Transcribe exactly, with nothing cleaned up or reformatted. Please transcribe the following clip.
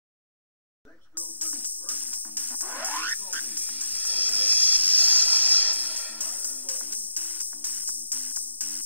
Ex-girlfriend first.